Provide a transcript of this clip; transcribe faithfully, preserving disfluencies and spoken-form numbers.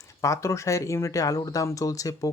পাত্রসায়ের ইউনিটে আলুর দাম চলছে।